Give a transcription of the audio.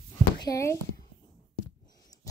Okay.